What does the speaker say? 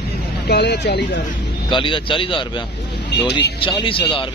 काले 40,000। काली का 40,000 रुपया। लो जी, 40,000।